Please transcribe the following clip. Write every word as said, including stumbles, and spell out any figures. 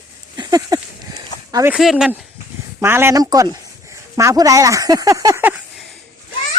เอาไปขึ้นกัน หมาแลน้ำก้น หมาผู้ใดล่ะ